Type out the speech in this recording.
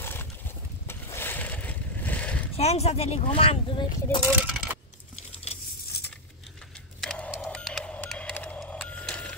Senza telecomando perché devo.